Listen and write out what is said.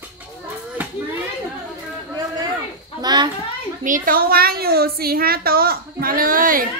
มา มีโต๊ะว่างอยู่สี่ห้าโต๊ะ มาเลย